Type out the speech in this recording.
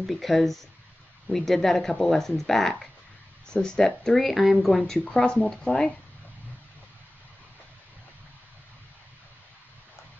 Because we did that a couple lessons back. So step 3, I am going to cross multiply.